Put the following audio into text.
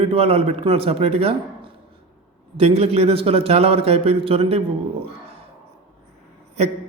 Unit వాళ్ళు వాళ్ళు పెట్టుకున్నారు సపరేట్గా. జంగిల్ క్లియరెన్స్ కూడా చాలా వరకు అయిపోయింది చూడండి.